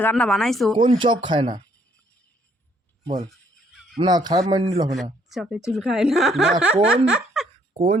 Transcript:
গানটা বানাইছো। কোন চপ খায় না বল? না, খারাপ মাইন্ড নিলে হবে না। চপে চুল খায় না। না, কোন কোন।